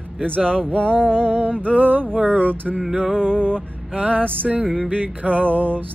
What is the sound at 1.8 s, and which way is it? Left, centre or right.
Music, right.